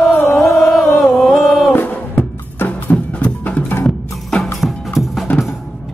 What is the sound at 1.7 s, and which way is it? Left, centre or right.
Music, left.